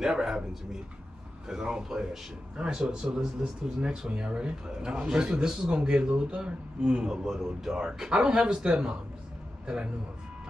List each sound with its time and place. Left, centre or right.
0.0 s a man's voice: centre
1.5 s a man's voice: centre